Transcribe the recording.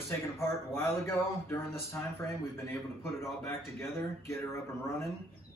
Taken apart a while ago. During this time frame, we've been able to put it all back together, get her up and running.